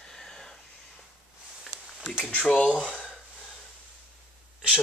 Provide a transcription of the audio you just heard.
The control.